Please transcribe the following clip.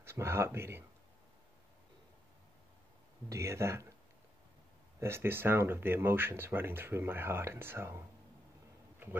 It's my heart beating. Do you hear that? That's the sound of the emotions running through my heart and soul.